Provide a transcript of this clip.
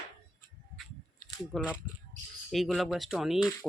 গোলাপ, এই গোলাপ গাছটা অনেক।